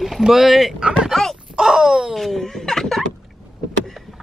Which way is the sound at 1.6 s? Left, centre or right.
Right.